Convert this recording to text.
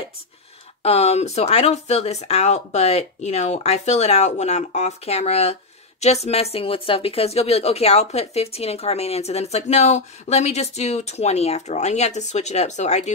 So I don't fill this out, but, you know, I fill it out when I'm off camera, just messing with stuff, because you'll be like, okay, I'll put 15 in car maintenance. And then it's like, no, let me just do 20 after all. And you have to switch it up. So I do